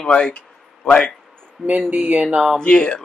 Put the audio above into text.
Like Mindy and yeah,